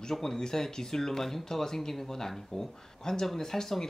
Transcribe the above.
무조건 의사의 기술로만 흉터가 생기는 건 아니고 환자분의 살성이.